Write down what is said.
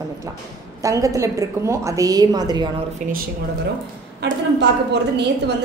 பண்ணிக்கலாம். தங்கத்தில் எப்படி இருக்குமோ அதே மாதிரியான ஒரு ஃபினிஷிங்கோட வரும். அடுத்து நம்ம பார்க்க போகிறது நேற்று வந்து.